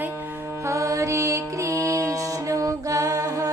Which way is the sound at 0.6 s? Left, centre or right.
Right.